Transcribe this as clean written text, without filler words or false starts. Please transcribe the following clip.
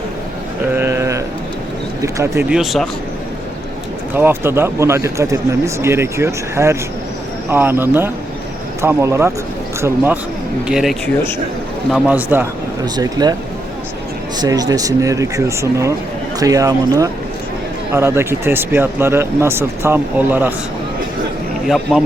Dikkat ediyorsak tavafta da buna dikkat etmemiz gerekiyor. Her anını tam olarak kılmak gerekiyor. Namazda özellikle secdesini, rükûsunu, kıyamını, aradaki tesbihatları nasıl tam olarak yapmamız